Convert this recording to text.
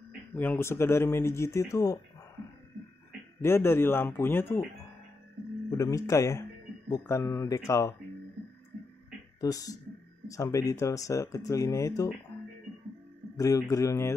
Yang gue suka dari Mini GT tuh dia dari lampunya tuh udah mika ya, bukan dekal. Terus sampai detail sekecil ini itu grill-grillnya.